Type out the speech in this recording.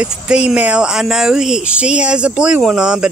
Female. I know she has a blue one on, but